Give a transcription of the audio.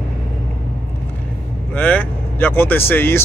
Né? De acontecer isso.